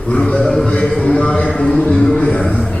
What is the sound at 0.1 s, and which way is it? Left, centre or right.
Speech, left.